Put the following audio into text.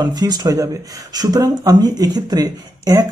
Confused হয়ে যাবে। সুতরাং আমি এক্ষেত্রে এক